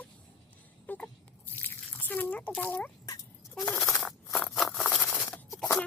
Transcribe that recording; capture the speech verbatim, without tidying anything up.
আমি খুব সামান্য একটু জল দেবো। একটু।